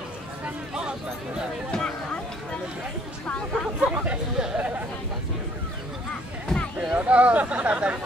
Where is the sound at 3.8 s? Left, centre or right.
Right.